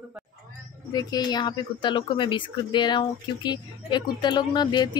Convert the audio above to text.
देखिए यहाँ पे कुत्ता लोग को मैं बिस्कुट दे रहा हूँ, क्योंकि ये कुत्ता लोग ना देती।